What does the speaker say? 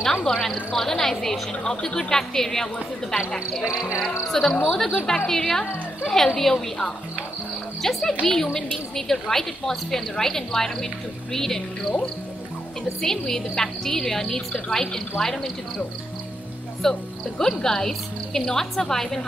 Number and the colonization of the good bacteria versus the bad bacteria. So the more the good bacteria, the healthier we are. Just like we human beings need the right atmosphere and the right environment to breed and grow, in the same way the bacteria needs the right environment to grow. So the good guys cannot survive in